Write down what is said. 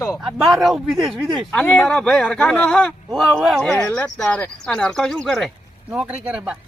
આ બહાર રહું, વિદેશ વિદેશ. અને મારા ભાઈ હરખા નો હા? હોવે હોવે હોવે. એટલે તારે અને હરખો શું કરે? નોકરી કરે બા.